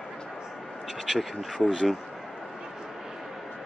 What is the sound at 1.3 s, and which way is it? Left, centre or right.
Speech, centre.